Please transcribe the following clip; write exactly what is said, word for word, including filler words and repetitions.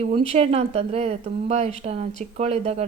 ಈ ಹುಣ್ಸೆಹಣ್ಣು ಅಂತಂದರೆ ತುಂಬ ಇಷ್ಟ. ನಾನು ಚಿಕ್ಕವಳಿದ್ದಾಗ.